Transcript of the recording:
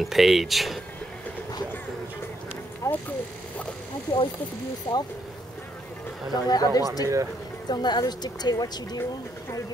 Paige. I like you're always supposed to be yourself. I know, you don't want me to. Don't let others dictate what you do, how you do.